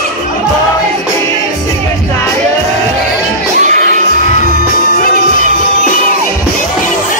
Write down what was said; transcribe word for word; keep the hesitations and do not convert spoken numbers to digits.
I've always been sick and tired.